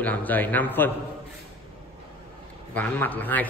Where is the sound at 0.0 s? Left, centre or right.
Centre.